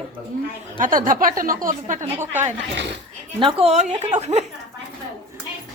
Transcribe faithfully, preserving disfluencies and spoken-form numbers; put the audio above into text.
आता धपाट नको, बिपाट नको, काय नको नको, एक नको.